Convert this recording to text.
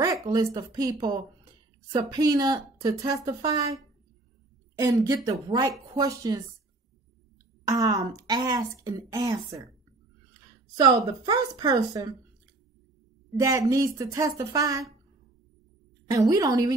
List of people subpoenaed to testify and get the right questions asked and answered. So the first person that needs to testify, and we don't even